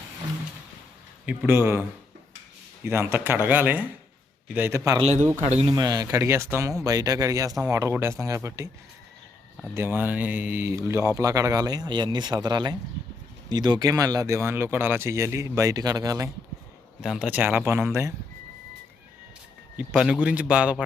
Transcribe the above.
ఇప్పుడు ఇదంతా కడగాలి. ఇదైతే పర్లేదు, కడిగేస్తాము, బయట కడిగేస్తాము, వాటర్ కొట్టేస్తాం కాబట్టి. ఆ దివాని లోపల కడగాలి, అవన్నీ సదరాలి. ఇది ఓకే, మళ్ళీ ఆ దివాన్లో కూడా అలా చెయ్యాలి, బయట కడగాలి. ఇదంతా చాలా పని ఉంది. ఈ పని గురించి బాధపడ.